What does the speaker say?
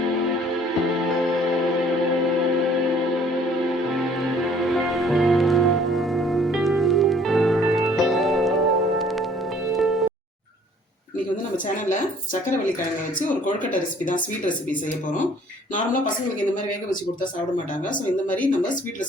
இன்றைக்கி வந்து நம்ம சேனலில் சக்கரவள்ளி கிழங்கு வச்சு ஒரு கொழுக்கட்டை ரெசிபி தான், ஸ்வீட் ரெசிபி செய்ய போகிறோம். நார்மலாக பசங்களுக்கு இந்த மாதிரி வேக வச்சு கொடுத்தா சாப்பிட மாட்டாங்க. ஸோ இந்த மாதிரி நம்ம ஸ்வீட்.